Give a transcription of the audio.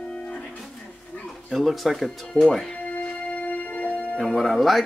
It looks like a toy. And what I like